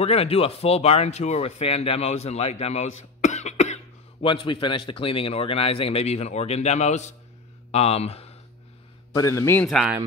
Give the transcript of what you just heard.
We're gonna do a full barn tour with fan demos and light demos once we finish the cleaning and organizing, and maybe even organ demos. But in the meantime,